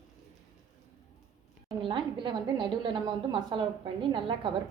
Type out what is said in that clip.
இதில் வந்து நடுவில் நம்ம வந்து மசாலா பண்ணி நல்லா கவர்.